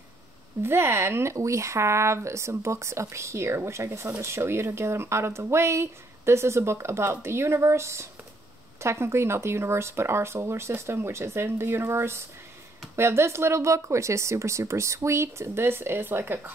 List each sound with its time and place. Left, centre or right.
0.6 s speech: right